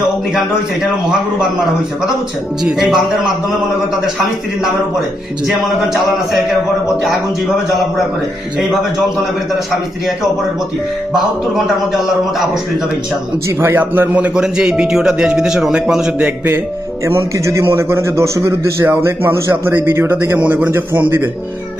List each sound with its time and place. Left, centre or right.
2.6 s a man's voice: centre
6.3 s a man's voice: centre
8.5 s a man's voice: centre
13.6 s a man's voice: right
14.4 s speech: centre; by 16.6 s right
17.0 s a man's voice: right
20.3 s a man's voice: centre